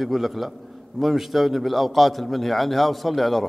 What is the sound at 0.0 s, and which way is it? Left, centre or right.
A man's voice, centre.